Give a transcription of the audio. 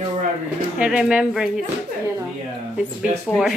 He remember his before.